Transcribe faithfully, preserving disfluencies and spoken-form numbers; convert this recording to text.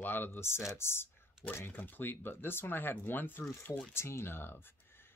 A lot of the sets were incomplete, but this one I had one through fourteen of.